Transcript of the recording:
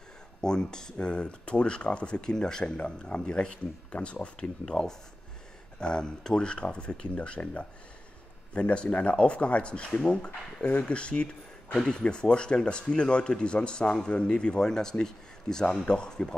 Und Todesstrafe für Kinderschänder haben die Rechten ganz oft hinten drauf. Todesstrafe für Kinderschänder. Wenn das in einer aufgeheizten Stimmung geschieht, könnte ich mir vorstellen, dass viele Leute, die sonst sagen würden, nee, wir wollen das nicht, die sagen doch, wir brauchen.